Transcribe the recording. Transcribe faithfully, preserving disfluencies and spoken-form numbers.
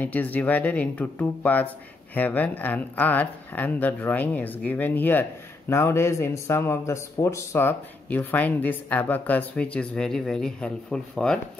It is divided into two parts, heaven and earth, and the drawing is given here. Nowadays in some of the sports shop you find this abacus, which is very very helpful for.